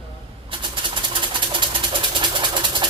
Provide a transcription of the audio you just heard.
(no speech)